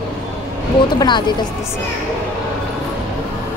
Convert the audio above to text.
बहुत बना दे 10-10।